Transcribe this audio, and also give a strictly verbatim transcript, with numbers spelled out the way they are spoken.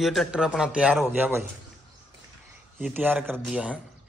ये ट्रैक्टर अपना तैयार हो गया भाई, ये तैयार कर दिया है।